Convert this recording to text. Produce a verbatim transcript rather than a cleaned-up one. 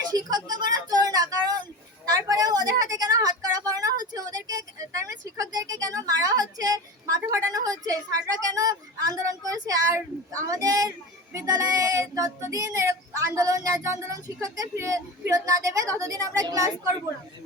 শিক্ষক তো কোনো চোর না, কারণ তারপরে ওদের হাতে কেন হাত করা পড়ানো হচ্ছে? ওদেরকে, তার মানে শিক্ষকদেরকে কেন মারা হচ্ছে, মাথা ফাটানো হচ্ছে? স্যাররা কেন আন্দোলন করেছে? আর আমাদের বিদ্যালয়ে যতদিন এরকম আন্দোলন, ন্যায্য আন্দোলন শিক্ষকদের ফিরে ফেরত না দেবে, ততদিন আমরা ক্লাস করবো না।